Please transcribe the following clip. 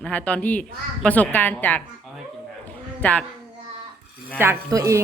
นะคะ ตอนที่ประสบการณ์จาก เขาให้กินน้ำ จากตัวเอง